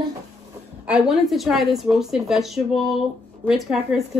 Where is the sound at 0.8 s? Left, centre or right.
Centre.